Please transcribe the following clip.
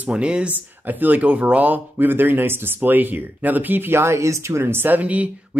One is. I feel like overall, we have a very nice display here. Now the PPI is 270. We